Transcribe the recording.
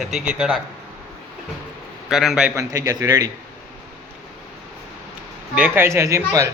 તીખી તડાક. કરણભાઈ પણ થઈ ગયા છે રેડી. દેખાય છે સિમ્પલ.